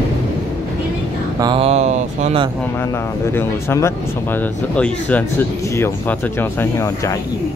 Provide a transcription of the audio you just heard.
然后双南红南港6点53分，首发的是2143次基隆发车前往三线号嘉义。